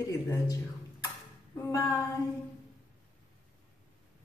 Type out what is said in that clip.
Передачах. Bye!